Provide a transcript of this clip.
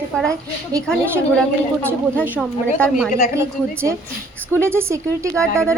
পাড়ায় এখানে এসে ঘোরাঘুরি করছে, বোধহয় মানে তার মালিককেই খুঁজছে। স্কুলে যে সিকিউরিটি গার্ড দাদারা।